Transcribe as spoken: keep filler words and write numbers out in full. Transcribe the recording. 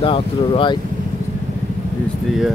Down to the right is the uh,